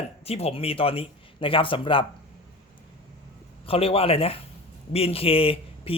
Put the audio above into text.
ที่ผมมีตอนนี้นะครับสำหรับ เขาเรียกว่าอะไรนะ BNK.